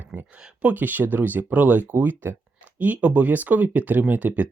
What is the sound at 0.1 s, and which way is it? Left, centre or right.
Speech, right.